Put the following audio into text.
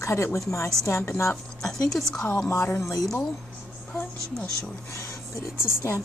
Cut it with my Stampin' Up! I think it's called Modern Label Punch. I'm not sure, but it's a Stampin'